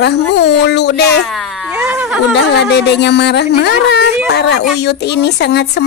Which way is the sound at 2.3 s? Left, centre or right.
Left.